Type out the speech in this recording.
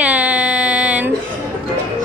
Yan.